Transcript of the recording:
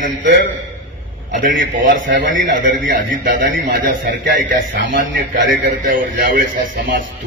नंतर आदरणीय पवार साहेबांनी आणि आदरणीय अजितदादांनी माझ्यासारख्या एका सामान्य कार्यकर्त्यावर ज्यावेळेस हा समाज.